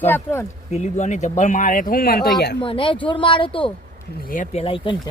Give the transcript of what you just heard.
આપણને. પેલી દોની જબ્બર મારે તો હું માનતો યાર. મને જોર માર્યો તો. લે પેલા ઈકન.